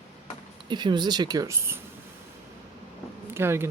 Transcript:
İpimizi çekiyoruz. Gergin.